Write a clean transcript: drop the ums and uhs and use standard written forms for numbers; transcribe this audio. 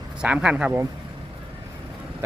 สามคันครับผม